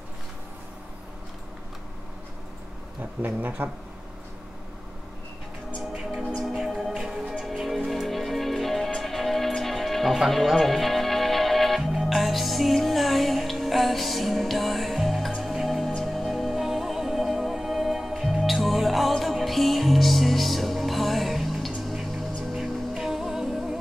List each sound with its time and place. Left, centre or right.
3.0 s speech: right
6.3 s music: centre